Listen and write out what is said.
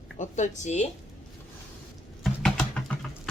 어떨지.